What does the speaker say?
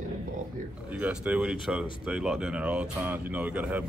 Involved here. You got to stay with each other, stay locked in at all times. You got to have